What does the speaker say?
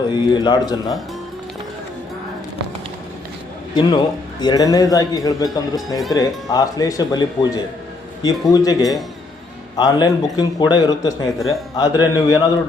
ಈ ಲಾಡ್ಜನ್ನು. ಇನ್ನು ಎರಡನೇದಾಗಿ ಹೇಳಬೇಕಂದ್ರೆ ಸ್ನೇಹಿತರೆ, ಆಶ್ಲೇಷ ಬಲಿ ಪೂಜೆ. ಈ ಪೂಜೆಗೆ ಆನ್ಲೈನ್ ಬುಕ್ಕಿಂಗ್ ಕೂಡ ಇರುತ್ತೆ ಸ್ನೇಹಿತರೆ. ಆದರೆ ನೀವು ಏನಾದರೂ.